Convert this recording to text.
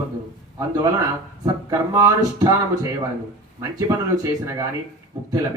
అందువలన సత్కర్మానుష్ఠానము చేయవలెను. మంచి పనులు చేసిన గాని ముక్తి.